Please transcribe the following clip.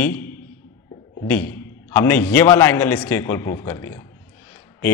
D, हमने ये वाला एंगल इसके इक्वल प्रूव कर दिया।